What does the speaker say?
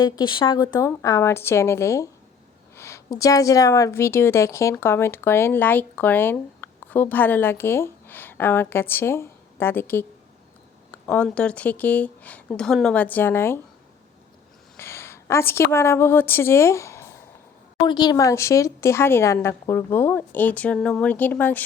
কে স্বাগতম আমার চ্যানেলে। যারা যারা আমার ভিডিও দেখেন, কমেন্ট করেন, লাইক করেন, খুব ভালো লাগে আমার কাছে, তাদেরকে অন্তর থেকে ধন্যবাদ জানাই। আজকে বানাবো হচ্ছে যে মুরগির মাংসের তেহারি রান্না করব। এই জন্য মুরগির মাংস।